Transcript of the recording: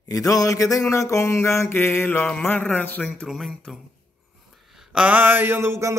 Y todo el que tenga una conga que lo amarra a su instrumento. Ay, yo ando buscando.